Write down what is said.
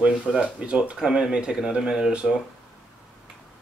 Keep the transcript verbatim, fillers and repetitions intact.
Waiting for that result to come in. It may take another minute or so.